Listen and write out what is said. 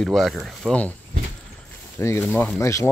Whacker. Boom. Then you get a nice long.